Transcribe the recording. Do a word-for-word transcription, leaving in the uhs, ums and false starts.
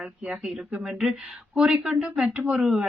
வாழ்க்கையாக இருக்கும் என்று கூறிக்கொண்டு மற்றும் ஒரு.